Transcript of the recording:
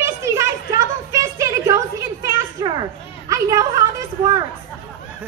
Fist, you guys double fist it, it goes in faster. I know how this works.